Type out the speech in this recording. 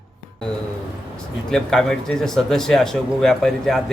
इथले कमिटीचे जे सदस्य अशोक व्यापारीचे.